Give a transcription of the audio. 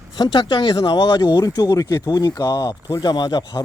선착장에서 나와가지고 오른쪽으로 이렇게 도니까 돌자마자 바로.